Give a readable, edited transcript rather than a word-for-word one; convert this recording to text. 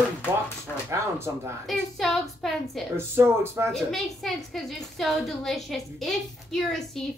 $30 for a pound sometimes. They're so expensive. They're so expensive. It makes sense because they're so delicious. If you're a